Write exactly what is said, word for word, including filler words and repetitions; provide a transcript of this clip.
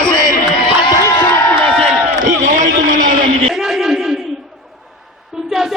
असेल, हा दलित समाज पुढे असेल, ही गवाही तुम्हाला आज आम्ही देतो. तुमच्या.